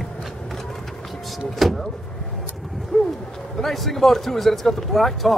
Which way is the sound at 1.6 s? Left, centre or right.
Centre.